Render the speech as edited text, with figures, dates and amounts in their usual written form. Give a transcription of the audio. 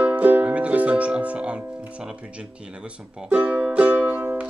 Ovviamente questo è un suono più gentile, questo è un po'.